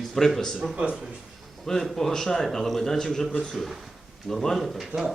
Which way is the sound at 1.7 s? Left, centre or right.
Centre.